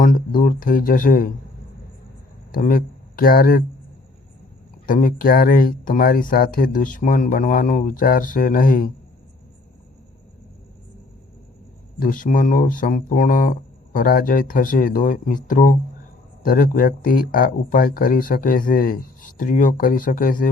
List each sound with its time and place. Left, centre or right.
0.0 s speech: left
2.5 s speech: left
4.9 s speech: left
11.9 s speech: left